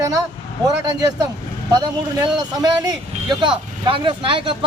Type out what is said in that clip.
పోరాటం చేస్తాం. 13 నెలల సమయాన్ని ఈ యొక్క కాంగ్రెస్ నాయకత్వం.